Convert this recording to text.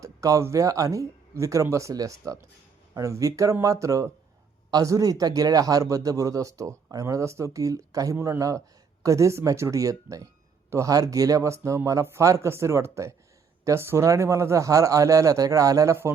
काव्या आणि विक्रम बसलेले असतात आणि विक्रम मात्र अजूनही त्या गेलेल्या हारबद्दल बोलत असतो आणि म्हणत असतो की काही मुलांना कधीच मॅच्युरिटी येत नाही. तो हार गेल्यापासून मला फार कसतरी वाटतंय. त्या सोनाराने मला जर हार आल्या आल्या त्याच्याकडे आल्याला फोन.